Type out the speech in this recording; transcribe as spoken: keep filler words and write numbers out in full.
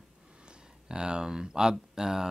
Um, uh,